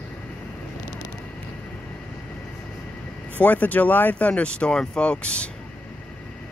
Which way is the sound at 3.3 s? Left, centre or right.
Centre.